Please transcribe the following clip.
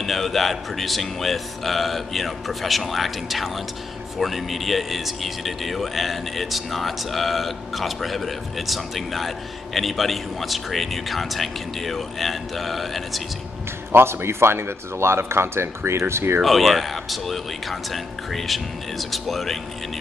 Know that producing with professional acting talent for new media is easy to do, and it's not cost prohibitive. It's something that anybody who wants to create new content can do, and it's easy. Awesome. Are you finding that there's a lot of content creators here? Oh yeah, absolutely. Content creation is exploding in new